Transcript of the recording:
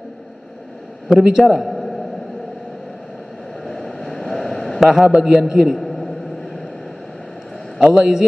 Berbicara. Paha bagian kiri. Allah izin.